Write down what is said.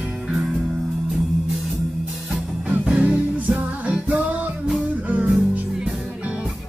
The things I thought would hurt you.